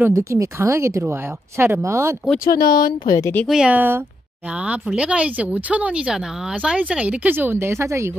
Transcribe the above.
그런 느낌이 강하게 들어와요. 샤르먼 5,000원 보여드리고요. 야, 블랙아이즈 5,000원이잖아. 사이즈가 이렇게 좋은데 사장 이거.